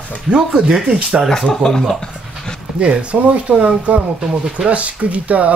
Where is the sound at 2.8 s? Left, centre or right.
Right.